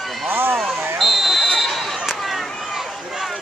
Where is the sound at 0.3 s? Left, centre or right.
Right.